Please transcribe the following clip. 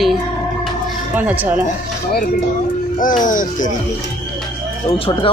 कौन सा अच्छा वाला? तेरी के। तो छोटका।